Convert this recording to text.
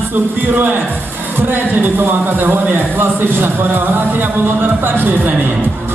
Пірует. Третя вікова категорія, класична хореографія, володар першої премії.